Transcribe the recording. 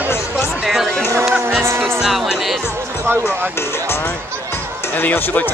Just barely, as Coosaw went in. All right. Anything else you'd like to